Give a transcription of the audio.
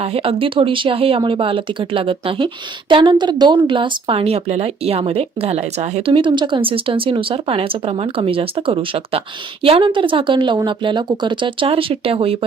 आहे, अगदी थोडीशी आहे, यामुळे बाळाला तिखट लागत नाही. त्यानंतर 2 ग्लास पाणी आपल्याला यामध्ये घालायचं आहे. तुम्ही तुमच्या कन्सिस्टन्सीनुसार पाण्याचं प्रमाण कमी जास्त करू शकता. यानंतर झाकण लावून आपल्याला कुकरच्या 4 शिट्ट्या होईपर्यंत.